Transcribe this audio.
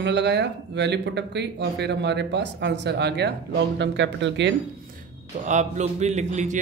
लगाया, value put up की और फिर हमारे पास आंसर आ गया long term capital gain. तो आप लोग भी लिख लीजिए।